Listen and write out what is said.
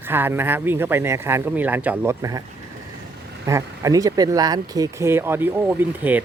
คารนะฮะวิ่งเข้าไปในอาคารก็มีลานจอดรถนะฮะ อันนี้จะเป็นร้าน KK Audio Vintage.